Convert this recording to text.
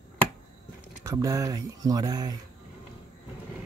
พับได้งอได้